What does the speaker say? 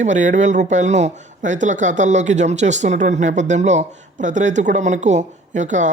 మరి 7,000 రూపాయలను రైతుల ఖాతాల్లోకి జమ చేస్తున్నటువంటి నేపథ్యంలో ప్రతి రైతు కూడా మనకు ఈ యొక్క